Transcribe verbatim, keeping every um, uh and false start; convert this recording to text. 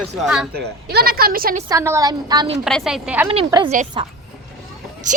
ఆ, ఇగో నాకు కమిషన్ ఇస్తాను కదా, ఆమె ఇంప్రెస్ అయితే ఆమెను ఇంప్రెస్ చేస్తా.